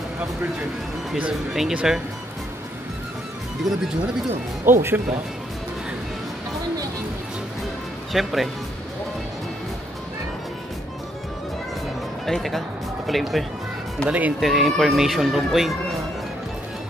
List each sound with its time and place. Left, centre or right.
1.3 s speech: centre
4.6 s speech: right
8.1 s speech: centre
12.3 s speech: centre
14.0 s speech: right
14.4 s speech: centre